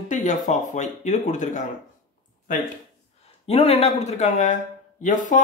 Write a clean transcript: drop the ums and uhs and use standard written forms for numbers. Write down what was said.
F of y இது கொடுத்துருக்காங்க. Right. இன்னொன்று என்ன கொடுத்துருக்காங்க? எஃப்.